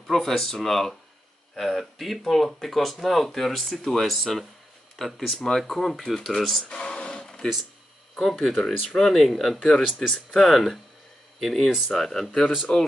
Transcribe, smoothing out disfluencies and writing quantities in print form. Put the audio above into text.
Professional people, because now there is situation that this my computers, this computer is running and there is this fan in inside, and there is